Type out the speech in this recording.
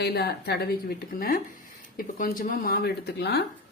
கையில் தடவிக்கு விட்டுக்குன்னு இப்போ கொஞ்சமாக மாவு எடுத்துக்கலாம்.